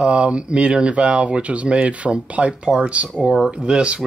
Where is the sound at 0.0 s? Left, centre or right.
Right.